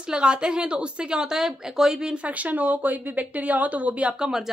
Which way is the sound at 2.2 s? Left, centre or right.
Right.